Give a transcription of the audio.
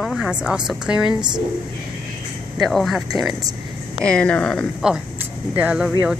Has also clearance. They all have clearance. And oh, the L'Oreal.